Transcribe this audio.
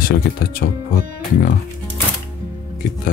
Hasil kita copot, tinggal kita